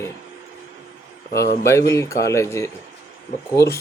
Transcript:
Bible college course.